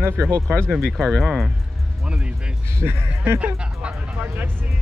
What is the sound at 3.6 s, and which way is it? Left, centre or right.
Speech, right.